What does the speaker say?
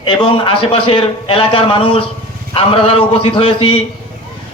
এবং আশেপাশের এলাকার মানুষ, আমরা যারা উপস্থিত হয়েছি।